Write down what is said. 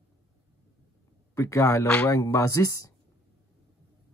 Pika Hello anh Bazis.